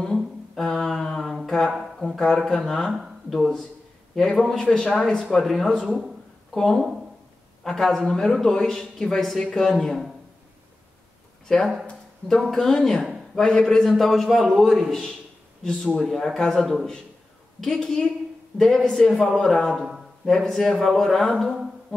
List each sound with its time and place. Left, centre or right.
0.0 s a sound: centre
2.0 s speech: centre
4.1 s a man's voice: centre
5.2 s a man's voice: centre
5.9 s speech: centre
6.5 s a man's voice: centre
11.6 s speech: centre
12.5 s a man's voice: centre
13.9 s a man's voice: centre
15.6 s a man's voice: centre
19.7 s a sound: centre
20.3 s a man's voice: centre